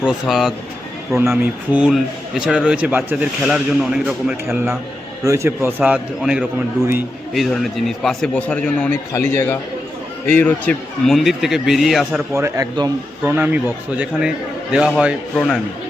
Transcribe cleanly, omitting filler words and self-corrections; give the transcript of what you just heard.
প্রসাদ, প্রণামী, ফুল, এছাড়া রয়েছে বাচ্চাদের খেলার জন্য অনেক রকমের খেলনা, রয়েছে প্রসাদ, অনেক রকমের ডুরি, এই ধরনের জিনিস। পাশে বসার জন্য অনেক খালি জায়গা। এই হচ্ছে মন্দির থেকে বেরিয়ে আসার পর একদম প্রণামী বক্স, যেখানে দেওয়া হয় প্রণামী।